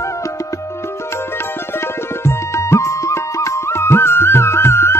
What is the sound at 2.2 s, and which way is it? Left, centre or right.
Music, left.